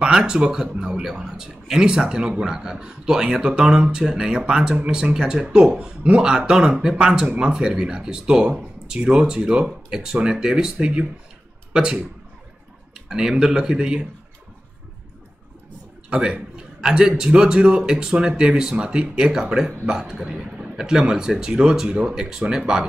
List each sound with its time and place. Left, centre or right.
0.0 s speech: centre
16.1 s speech: right